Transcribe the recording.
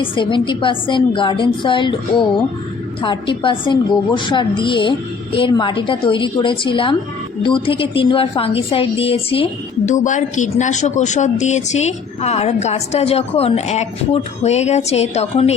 70% garden soil oh 30% গোবর সার দিয়ে এর মাটিটা তৈরি করেছিলাম। 2 থেকে 3 বার ফাঙ্গিসাইড দিয়েছি, দুবার কীটনাশক ওষুধ দিয়েছি। আর গাছটা যখন 1 ফুট হয়ে গেছে তখন।